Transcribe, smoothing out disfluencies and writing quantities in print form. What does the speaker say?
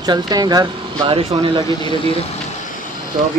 चलते हैं घर, बारिश होने लगी धीरे धीरे। तो अभी।